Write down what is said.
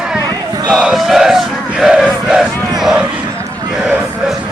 Stal Rzeszów, jesteśmy wrogi! Jesteśmy.